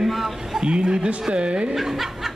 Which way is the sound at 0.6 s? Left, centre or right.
Right.